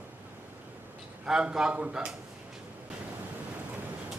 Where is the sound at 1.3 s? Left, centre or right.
Centre.